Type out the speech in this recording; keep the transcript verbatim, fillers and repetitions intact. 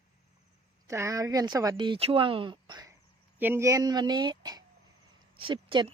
จ้าพี่เพนสวัสดีช่วง เย็นๆวันนี้ สิบเจ็ด